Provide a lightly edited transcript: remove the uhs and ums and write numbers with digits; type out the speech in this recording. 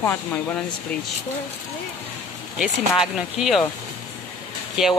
Quanto, mãe, o banana split? Esse Magno aqui, ó, que é o